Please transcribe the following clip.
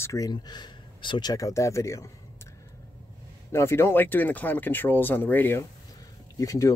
Screen, so check out that video. Now, if you don't like doing the climate controls on the radio, you can do